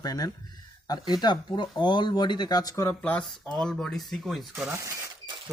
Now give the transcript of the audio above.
Panel. আর এটা পুরো all বডিতে কাজ করা, plus all body sequence করা।